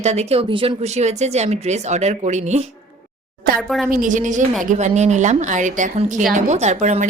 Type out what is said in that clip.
এটা দেখে ও ভীষণ খুশি হয়েছে যে আমি ড্রেস অর্ডার করিনি। তারপর আমি নিজে নিজেই ম্যাগি বানিয়ে নিলাম, আর এটা এখন খেয়ে নেবো। তারপর আমার।